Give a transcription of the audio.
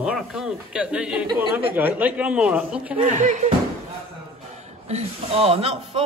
I can't get there. You go and have a go. Let Grandma up. Look at that. Oh, not far.